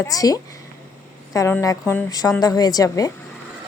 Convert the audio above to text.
যাচ্ছি, কারণ এখন সন্ধ্যা হয়ে যাবে।